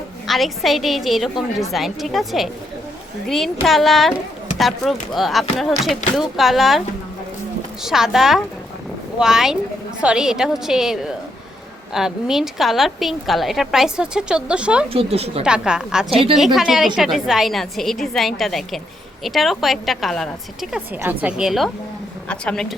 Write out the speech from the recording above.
আরেক সাইডে এই যে এরকম ডিজাইন, ঠিক আছে? গ্রিন কালার, তারপর আপনার হচ্ছে ব্লু কালার, সাদা, ওয়াইন, সরি এটা হচ্ছে mint colour, pink colour. এটার প্রাইস হচ্ছে 1400 1400 টাকা। টাকা। আচ্ছা, যেটা নেবেন এখানে আরেকটা 1400 টাকা। ডিজাইন আছে, এই ডিজাইনটা দেখেন, এটারও কয়েকটা কালার আছে, ঠিক আছে? আচ্ছা গেল। আচ্ছা, আমরা একটু